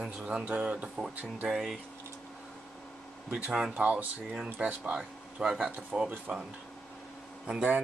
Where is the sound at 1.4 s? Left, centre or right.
Centre.